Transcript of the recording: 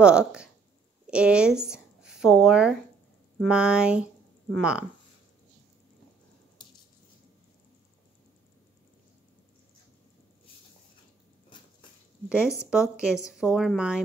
Book is for my mom. This book is for my